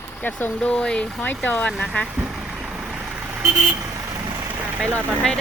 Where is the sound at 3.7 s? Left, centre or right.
Right.